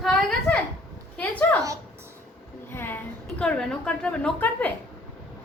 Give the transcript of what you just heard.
খাওয়া হয়ে গেছে? খেয়েছো? হ্যাঁ। কি করবে? নখ কাটবে? নখ কাটবে?